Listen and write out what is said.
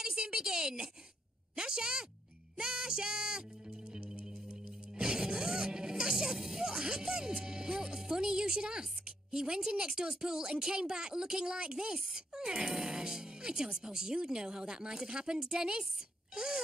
Anything begin? Gnasher! Gnasher! Gnasher, what happened? Well, funny you should ask. He went in next door's pool and came back looking like this. I don't suppose you'd know how that might have happened, Dennis.